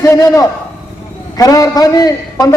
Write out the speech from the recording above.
सेनेनं खऱ्या अर्थाने 15.